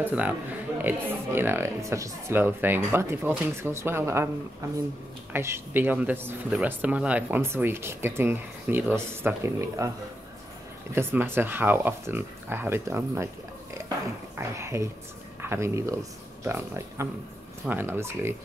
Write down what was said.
To now. It's, you know, it's such a slow thing. But if all things goes well, I mean, I should be on this for the rest of my life. Once a week, getting needles stuck in me. Ugh. It doesn't matter how often I have it done. Like, I hate having needles done. Like, I'm fine, obviously.